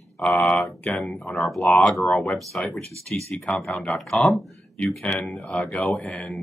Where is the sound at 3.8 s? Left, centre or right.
Centre.